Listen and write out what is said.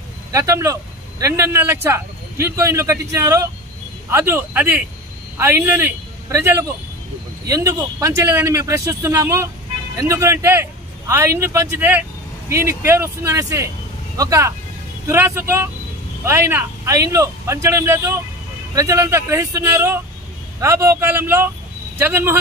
గతంలో 2.5 లక్ష టీడ్కో ఇండ్లు కట్టించినారు. అది ఆ ఇండ్లని ప్రజలకు ఎందుకు పంచలేదని మేము ప్రశ్నిస్తున్నాము. ఎందుకంటే ఆ ఇండ్లు పంచితే దీనికి పేరు వస్తుందనేసి ఒక దురాశతో ఆయన ఆ ఇండ్లు పంచడం లేదు. ప్రజలంతా గ్రహిస్తున్నారు. రాబో కాలంలో జగన్మోహన్